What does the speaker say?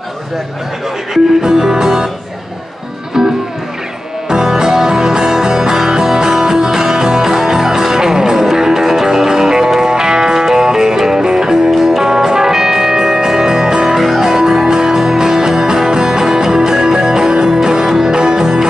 We're back in Mad Dog.